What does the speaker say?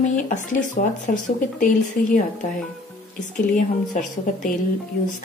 में असली स्वाद सरसों के तेल से ही आता है, इसके लिए हम सरसों का तेल यूज़।